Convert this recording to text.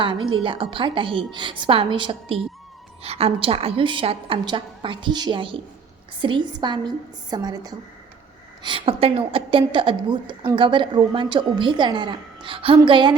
स्वामी लीला अफाट आहे. स्वामी शक्ती आमच्या आयुष्यात आमच्या पाठीशी आहे. श्री स्वामी समर्थ. भक्तांनो, अत्यंत अद्भुत, अंगावर रोमांच उभे करणारा हम गया.